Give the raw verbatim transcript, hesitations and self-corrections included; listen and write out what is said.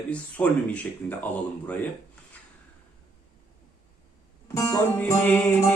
Biz sol mi mi şeklinde alalım burayı. Sol mi mi.